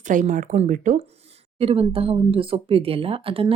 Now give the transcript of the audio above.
Fry ಮಾಡ್ಕೊಂಡ್ಬಿಟ್ಟು ಇರುವಂತಹ ಒಂದು ಸೊಪ್ಪು ಇದೆಯಲ್ಲ, ಅದನ್ನು.